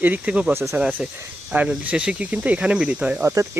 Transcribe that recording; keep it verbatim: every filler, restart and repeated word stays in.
এদিক থেকেও প্রসেশন আসে, আর শেষে গিয়ে কিন্তু এখানে মিলিত হয়। অর্থাৎ।